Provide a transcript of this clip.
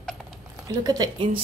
Look at the inside.